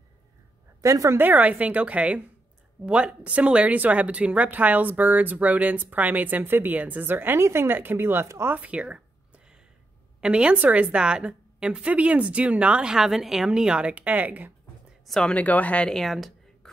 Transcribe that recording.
Then from there, I think, okay, what similarities do I have between reptiles, birds, rodents, primates, amphibians? Is there anything that can be left off here? And the answer is that amphibians do not have an amniotic egg. So I'm going to go ahead and